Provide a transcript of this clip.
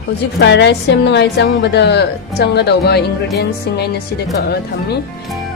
ꯍꯧꯖꯤꯛ fry rice ꯁꯦꯝꯅꯉꯥꯏ ꯆꯪꯕꯗ ꯆꯪꯒꯗꯧꯕ ꯏꯟꯒ꯭ꯔꯤꯗꯤꯌꯦꯟꯠꯁꯤꯡ ꯑꯩꯅ ꯁꯤꯗ ꯀꯛꯑꯒ ꯊꯝꯃꯤ꯫